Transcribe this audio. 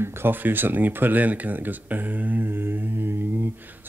Coffee or something, you put it in, it kind of goes.